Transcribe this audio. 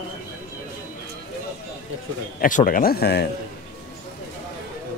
100 টাকা না? হ্যাঁ।